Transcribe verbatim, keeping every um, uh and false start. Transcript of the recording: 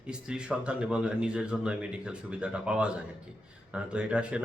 স্ত্রী, সন্তান এবং নিজের জন্য মেডিকেল সুবিধাটা পাওয়া যায় আর কি। তো এটা।